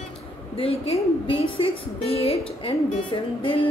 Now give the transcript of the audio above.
दिल के B6, B8 and B7। दिल।